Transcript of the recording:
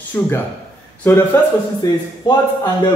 Sugar. So the first question says, what angle